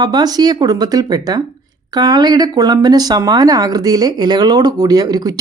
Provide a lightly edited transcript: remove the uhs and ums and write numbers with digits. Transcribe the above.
ഫാബാസിയ കുടുംബത്തിൽപ്പെട്ട കാളയുടെ കുളമ്പിന് സമാന ആകൃതിയിലെ ഇലകളോട് കൂടിയ ഒരു.